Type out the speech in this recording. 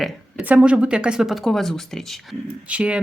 Це може бути якась випадкова зустріч, чи